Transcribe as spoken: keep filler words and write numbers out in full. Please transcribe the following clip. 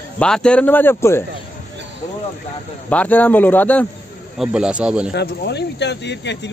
Barteri nima deb qo'y? Barter ham bo'laveradi. Hop, bo'ladi, sog' bo'ling. Oling bittasi erkak.